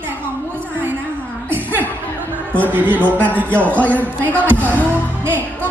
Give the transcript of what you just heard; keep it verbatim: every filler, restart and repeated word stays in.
แต่ของผู้ชายนะคะ เปิดดีๆโลกนั่นนี่เกี่ยวเขายัง ใช้ก็ไปก่อนลูกเด็กก็